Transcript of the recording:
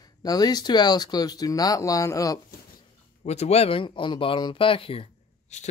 Now these two Alice clips do not line up with the webbing on the bottom of the pack here.